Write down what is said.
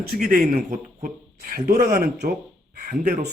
단축이 되어 있는 곳, 곧 잘 돌아가는 쪽 반대로.